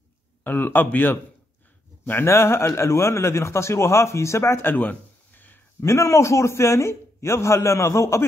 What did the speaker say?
الأبيض، معناها الألوان الذي نختصرها في 7 ألوان. من الموشور الثاني يظهر لنا ضوء أبيض.